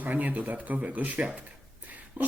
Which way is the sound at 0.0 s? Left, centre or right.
Right.